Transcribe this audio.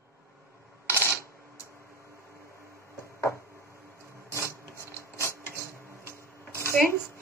Friends,